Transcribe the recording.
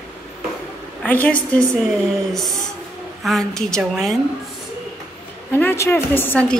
I guess this is Auntie Joanne's. I'm not sure if this is Auntie.